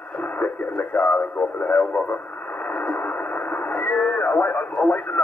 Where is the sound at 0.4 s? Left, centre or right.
Left.